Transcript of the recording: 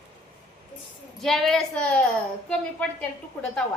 ज्या वेळेस कमी पडतील तुकडं तवा.